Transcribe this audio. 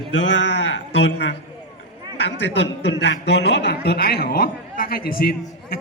Nduov donx aqv. Mv baac mv zeiz donx ndaangc donx oc, mv baac donx aiv haic oc, dangh haih jiez sin.